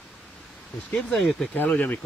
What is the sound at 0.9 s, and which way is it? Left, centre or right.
Speech, centre.